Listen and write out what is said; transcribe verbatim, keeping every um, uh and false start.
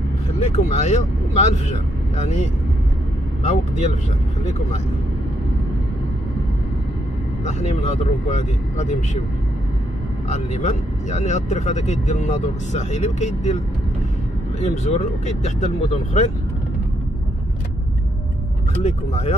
خليكم معايا ومع الفجر، يعني مع وقت ديال الفجر، خليكم معايا. نحن من هاد ال rond-point هادي غادي نمشيو على اليمين، يعني هاد الطريق هذا كيدي للناظور الساحلي وكيدي الامزور وكيدي حتى المدن اخرين. خليكم معايا.